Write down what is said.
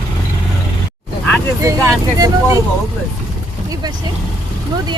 আগে যে গান গাইছে পর্ব ওগুলো। এই পাশে নদী।